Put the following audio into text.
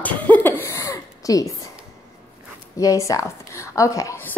Jeez. Yay, South. Okay, so.